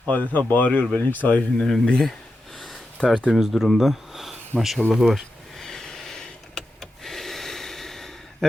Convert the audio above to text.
Adeta bağırıyor ben ilk sahibindenim diye. Tertemiz durumda. Maşallahı var.